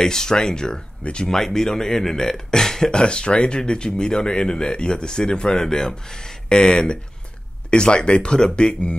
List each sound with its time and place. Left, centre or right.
0.0 s speech: centre
2.9 s speech: left